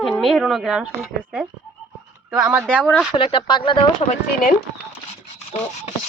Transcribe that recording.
মেহেরুনও গ্রাম শুনতেছে। তো আমার দেবর আসলে একটা পাগলা দেবর, সবাই চিনেন। তো।